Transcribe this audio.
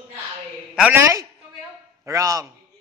Taulay? Wrong.